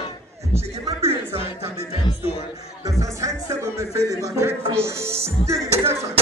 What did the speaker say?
She give me brains out of me 10 store. That's a sensible me feel if I 10 floor. Dig it, that's.